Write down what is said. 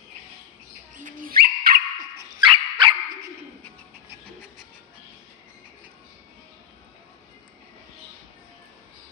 (no speech)